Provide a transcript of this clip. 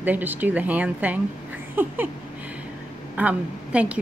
They just do the hand thing. Thank you.